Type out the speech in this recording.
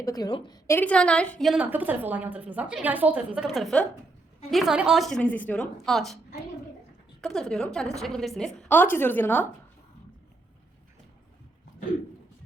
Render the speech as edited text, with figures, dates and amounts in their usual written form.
Bakıyorum. Evi bitirenler yanına kapı tarafı olan yan tarafınıza, yani sol tarafınıza kapı tarafı. Bir tane ağaç çizmenizi istiyorum. Ağaç. Kapı tarafı diyorum. Kendiniz şuraya bulabilirsiniz. Ağaç çiziyoruz yanına.